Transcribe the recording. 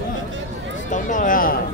Tau noj.